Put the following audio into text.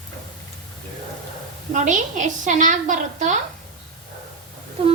ನೋಡಿ, ಎಷ್ಟು ಚೆನ್ನಾಗಿ ಬರುತ್ತೋ. ತುಂಬ.